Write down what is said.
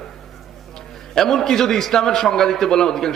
এমনকি যদি ইসলামের সংজ্ঞা দিতে বলেন, অধিকাংশ।